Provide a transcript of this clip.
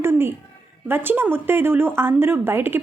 ఉంటుంది. వచ్చిన ముత్తైదువులు అందరూ బయటికి.